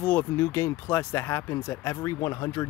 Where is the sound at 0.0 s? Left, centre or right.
Left.